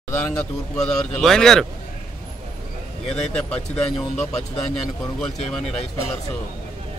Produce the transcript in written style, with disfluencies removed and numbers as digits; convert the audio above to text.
ప్రధానంగా తూర్పుగోదావరి జిల్లా గారు ఏదైతే పచ్చిధాన్యం ఉందో పచ్చిధాన్యాన్ని కొనుగోలు చేయమని రైస్ మిల్లర్స్